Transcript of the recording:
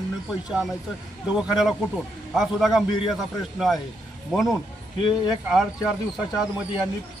पैसे आणायचं दवाखान्याला कुठून, हा सुद्धा गांभीर्याचा प्रश्न आहे. म्हणून हे एक 8-4 दिवसाच्या आतमध्ये यांनी.